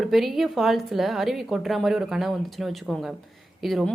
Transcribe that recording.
ஒரு பெரிய ஃபால்ஸில் அருவி கொட்டுற மாதிரி ஒரு கனவு வந்துச்சுன்னு வச்சுக்கோங்க. இது ரொம்ப